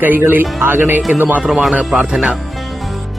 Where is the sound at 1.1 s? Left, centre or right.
Right.